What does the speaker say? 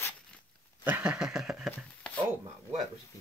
Oh my word, what